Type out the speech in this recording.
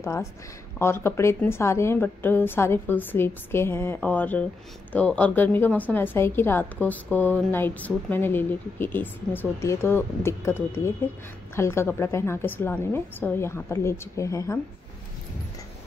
पास। और कपड़े इतने सारे हैं बट सारे फुल स्लीव्स के हैं। और गर्मी का मौसम ऐसा है कि रात को उसको नाइट सूट मैंने ले लिया क्योंकि एसी में सोती है तो दिक्कत होती है फिर हल्का कपड़ा पहना के सुलाने में। सो यहाँ पर ले चुके हैं हम।